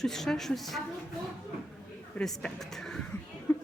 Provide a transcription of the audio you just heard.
Щось, ще щось. Респект.